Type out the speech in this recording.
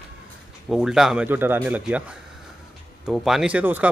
वो उल्टा हमें जो डराने लग गया। तो पानी से तो उसका।